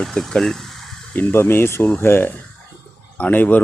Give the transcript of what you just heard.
வாழ்த்துக்கள். இன்பமே சூழ்க அனைவரும்.